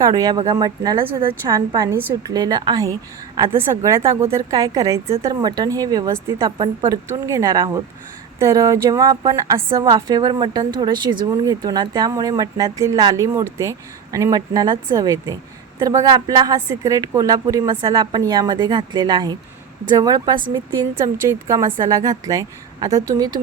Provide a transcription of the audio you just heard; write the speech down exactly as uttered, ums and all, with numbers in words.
काढूया. बघा, मटणाला सुद्धा छान पाणी सुटलेलं आहे. आता सगळ्यात अगोदर काय करायचं तर मटण हे व्यवस्थित आपण परतून घेणार आहोत. तर जेव्हा आपण असं वाफेवर मटण थोडं शिजवून घेतो ना, त्यामुळे मटणातली लाली मोडते आणि मटणाला चव येते. तर बघा, आपला हा सिक्रेट कोल्हापुरी मसाला आपण यामध्ये घातलेला आहे. जवळपास मी तीन चमचे इतका मसाला घातला आहे. आता तुम्ही तुम